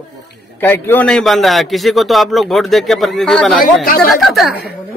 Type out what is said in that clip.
क्या क्यों नहीं बन रहा है? किसी को तो आप लोग वोट दे के प्रतिनिधि बनाते हैं।